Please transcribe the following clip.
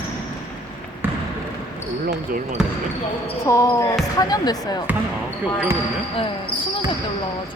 올라온 지 얼마나 됐어요? 저 4년 됐어요. 아, 꽤 오래됐네? 네, 20살 때 올라와가지고.